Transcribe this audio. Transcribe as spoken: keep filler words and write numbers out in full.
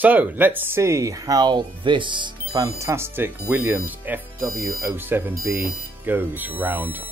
So let's see how this fantastic Williams F W oh seven B goes round.